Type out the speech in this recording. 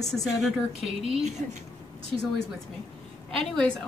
This is editor Katie. She's always with me. Anyways, I